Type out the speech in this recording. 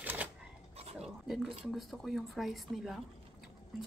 So, then gustong gusto ko yung fries nila.